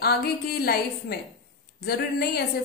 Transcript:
आगे की लाइफ में जरूरी नहीं है सिर्फ।